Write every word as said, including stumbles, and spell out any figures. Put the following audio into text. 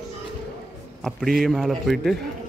அப்படியே மேலே போயிட்டு.